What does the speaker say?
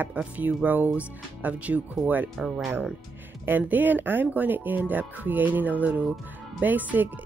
A few rows of jute cord around. And then I'm going to end up creating a little basic